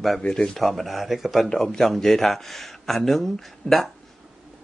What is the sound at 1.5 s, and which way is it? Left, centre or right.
Speech, centre.